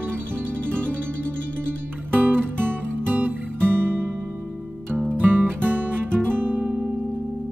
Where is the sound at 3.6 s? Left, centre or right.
Right.